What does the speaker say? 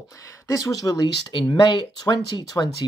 This was released in May 2021.